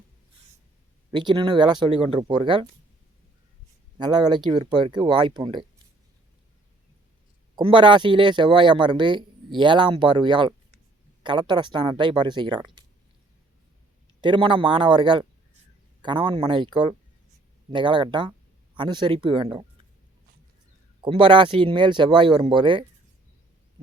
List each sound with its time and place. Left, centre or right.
1.1 s speech: centre
3.9 s speech: centre
7.5 s speech: centre
14.2 s speech: centre
21.0 s speech: centre